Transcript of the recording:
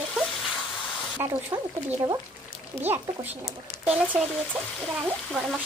দেখুন, আদা রসুন একটু দিয়ে দেবো, দিয়ে একটু কষিয়ে নেবো। তেলও ছেড়ে দিয়েছে। এবার আমি গরম মশলা।